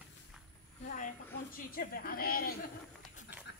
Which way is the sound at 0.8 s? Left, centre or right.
Left.